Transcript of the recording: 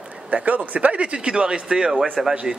D'accord? Donc c'est pas une étude qui doit rester, ouais ça va, j'ai